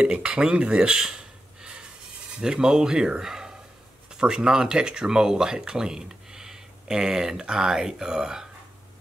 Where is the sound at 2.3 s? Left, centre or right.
Centre.